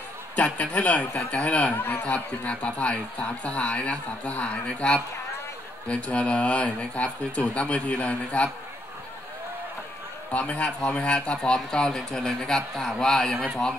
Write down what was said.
จัดกันให้เลยจัดกันให้เลยนะครับทีมงานป่าไผ่สามสหายนะสามสหายนะครับ เรียนเชิญเลยนะครับขึ้นสู่ตั้งเวทีเลยนะครับ พร้อมไหมฮะพร้อมไหมฮะถ้าพร้อมก็เรียนเชิญเลยนะครับถ้าหากว่ายังไม่พร้อม